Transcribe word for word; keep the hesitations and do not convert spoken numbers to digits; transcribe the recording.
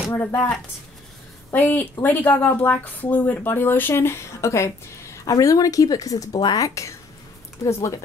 Rid of that. Lady Gaga Black Fluid Body Lotion. Okay, I really want to keep it because it's black. Because look at